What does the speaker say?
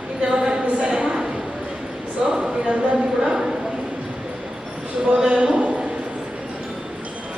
ఇంకెవరికైనా miss అయ్యామా? So మీరందరికీ కూడా శుభోదయము.